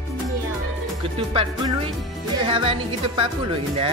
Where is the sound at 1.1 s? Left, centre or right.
Centre.